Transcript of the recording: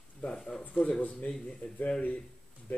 But of course, I was making a very